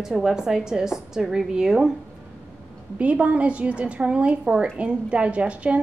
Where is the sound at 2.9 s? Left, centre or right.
Centre.